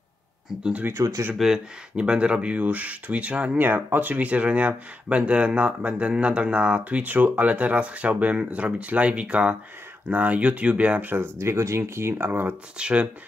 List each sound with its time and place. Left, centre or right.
0.9 s speech: right
2.0 s speech: centre
3.6 s speech: right
11.3 s speech: right
12.7 s speech: centre